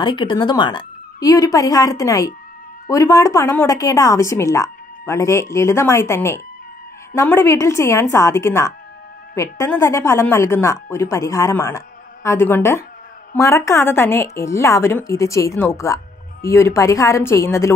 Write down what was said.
മാറിക്കിട്ടുന്നതുമാണ്. ഈ ഒരു പരിഹാരത്തിനായി ഒരുപാട് പണം മുടക്കേണ്ട ആവശ്യമില്ല. വളരെ ലളിതമായി തന്നെ നമ്മുടെ വീട്ടിൽ ചെയ്യാൻ സാധിക്കുന്ന, പെട്ടെന്ന് തന്നെ ഫലം നൽകുന്ന ഒരു പരിഹാരമാണ്. അതുകൊണ്ട് മറക്കാതെ തന്നെ എല്ലാവരും ഇത് ചെയ്തു നോക്കുക. ഈ ഒരു പരിഹാരം ചെയ്യുന്നതിലൂടെ.